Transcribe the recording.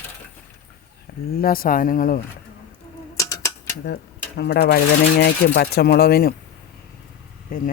എല്ലാ സാധനങ്ങളും ഉണ്ട്. ഇത് നമ്മുടെ വഴുതനങ്ങയ്ക്കും പച്ചമുളകിനും പിന്നെ.